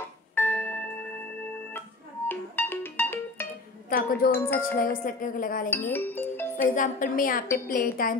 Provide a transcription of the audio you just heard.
तो आपको जो सा अच्छा लगे उस सेलेक्ट करके लगा लेंगे। फॉर एग्जांपल मैं यहाँ पे प्ले टाइम।